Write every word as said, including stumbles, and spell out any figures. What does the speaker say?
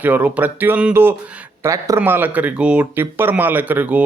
ಅವರು ಪ್ರತಿಯೊಂದು tractor ಮಾಲಕರಿಗೂ, tipper ಮಾಲಕರಿಗೂ.